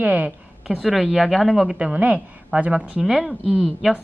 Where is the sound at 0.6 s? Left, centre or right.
Centre.